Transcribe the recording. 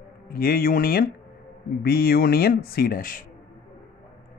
A union B union C dash.